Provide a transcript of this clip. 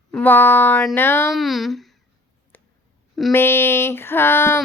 வானம், மேகம்.